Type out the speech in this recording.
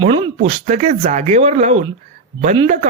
म्हणून पुस्तके जागेवर लावून बंद.